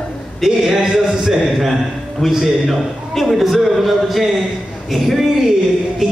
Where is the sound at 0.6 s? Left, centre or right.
Centre.